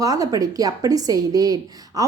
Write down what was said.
போகாதபடிக்கு அப்படி செய்தேன்.